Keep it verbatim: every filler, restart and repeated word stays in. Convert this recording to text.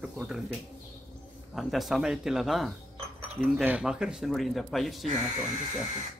கொண்டிருந்தேன். அந்த சமயத்தில் தான் இந்த மகரிஷினுடைய இந்த பயிற்சி எனக்கு வந்து சேர்ந்தது.